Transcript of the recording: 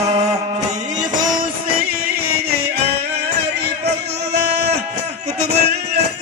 ശൈഖു Sayyid ആരിഫല്ലാഹ് ഖുതുബുൽ.